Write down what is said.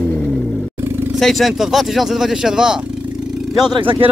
Seicento 2022. Piotrek za.